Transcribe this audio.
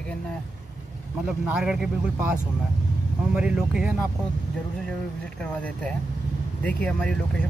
लेकिन मतलब नाहरगढ़ के बिल्कुल पास हूँ मैं। हम हमारी लोकेशन आपको ज़रूर से ज़रूर विज़िट करवा देते हैं। देखिए हमारी लोकेशन।